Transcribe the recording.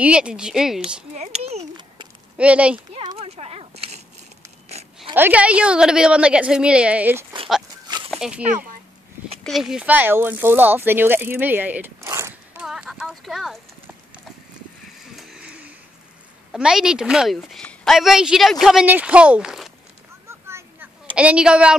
You get to choose. Yeah, me. Really? Yeah, I want to try it out. Okay, you're going to be the one that gets humiliated. Because if you fail and fall off, then you'll get humiliated. Alright, I'll go. I may need to move. Alright, Reece, you don't come in this pool. I'm not going in that pool. And then you go round.